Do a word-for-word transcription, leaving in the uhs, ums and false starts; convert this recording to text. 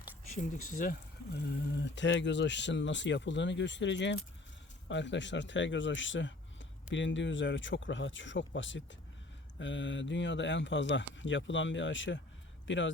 Şimdi size e, T göz aşısının nasıl yapıldığını göstereceğim. Arkadaşlar, T göz aşısı bilindiği üzere çok rahat, çok basit. E, dünyada en fazla yapılan bir aşı. Biraz